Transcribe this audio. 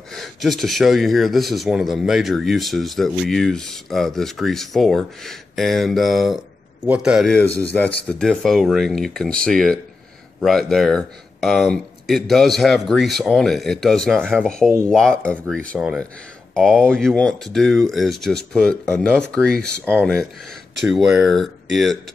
Just to show you here, this is one of the major uses that we use this grease for. And what that is, is that's the diff O-ring. You can see it right there. It does have grease on it. It does not have a whole lot of grease on it. All you want to do is just put enough grease on it to where it